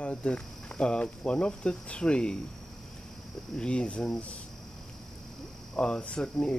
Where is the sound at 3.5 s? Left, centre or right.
Left.